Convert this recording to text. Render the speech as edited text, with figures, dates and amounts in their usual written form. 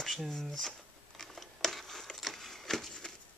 Instructions.